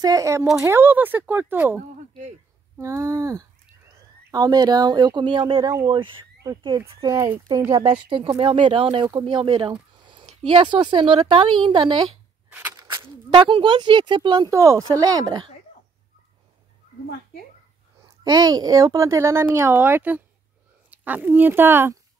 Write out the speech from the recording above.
Você morreu ou você cortou? Não, arranquei. Ah, almeirão. Eu comi almeirão hoje, porque diz que tem diabetes tem que comer almeirão, né? Eu comi almeirão. E a sua cenoura tá linda, né? Tá com quantos dias que você plantou? Você lembra? Não sei não. Não marquei? Hein? Eu plantei lá na minha horta. A minha tá...